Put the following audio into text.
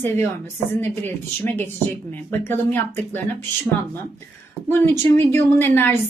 Seviyor mu? Sizinle bir iletişime geçecek mi? Bakalım yaptıklarına pişman mı? Bunun için videomun enerjisi